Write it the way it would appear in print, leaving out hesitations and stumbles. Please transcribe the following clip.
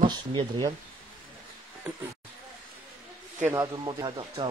1200 ريال. كاين هذا الموديل هذا حتى.